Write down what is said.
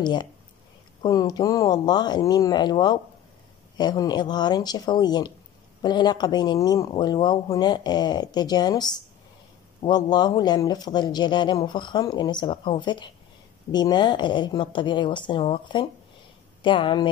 الياء. كنتم والله، الميم مع الواو هن إظهارا شفويا، والعلاقة بين الميم والواو هنا تجانس. والله لام لفظ الجلالة مفخم لأنه سبقه فتح، بما الألف مد طبيعي وصلا ووقفا. تعملون.